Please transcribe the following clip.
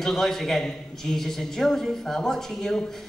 Little voice again. Jesus and Joseph are watching you.